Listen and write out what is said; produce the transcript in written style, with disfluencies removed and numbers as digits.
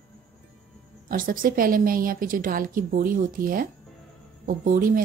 और सबसे पहले मैं यहाँ पे जो दाल की बोरी होती है वो बोरी में